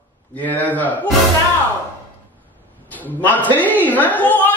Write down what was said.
Yeah, that's her. Who is y'all? My team, man. Who are